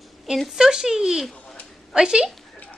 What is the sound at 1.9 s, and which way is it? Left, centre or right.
Speech, centre.